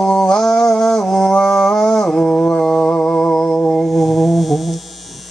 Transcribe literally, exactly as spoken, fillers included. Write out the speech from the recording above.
Oh, oh, oh.